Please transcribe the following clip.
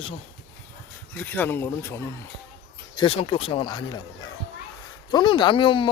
그래서 그렇게 하는 거는 저는 제 성격상은 아니라고 봐요. 저는 남이 엄마.